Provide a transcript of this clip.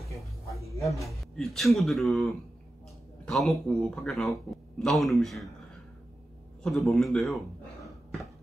이 친구들은 다 먹고 밖에 나가고 나온 음식 혼자 먹는데요.